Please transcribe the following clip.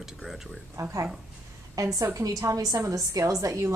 To graduate. Okay. And so can you tell me some of the skills that you